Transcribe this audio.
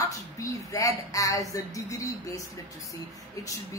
be read as a degree-based literacy. It should be